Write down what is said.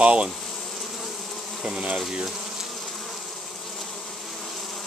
Pollen coming out of here.